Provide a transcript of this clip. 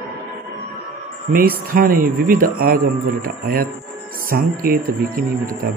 මේ ස්ථානයේ විවිධ ආගම් වලට අයත් සංකේත විකිණීමට.